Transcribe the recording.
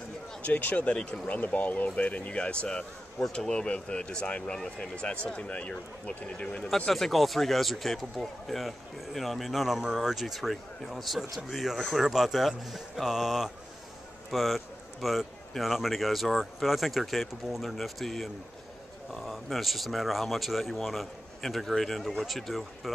Jake showed that he can run the ball a little bit, and you guys worked a little bit of the design run with him. Is that something that you're looking to do into this I think all three guys are capable. Yeah, you know, I mean, none of them are RG3. You know, let's be clear about that. But you know, not many guys are. But I think they're capable and they're nifty, and then it's just a matter of how much of that you want to integrate into what you do. But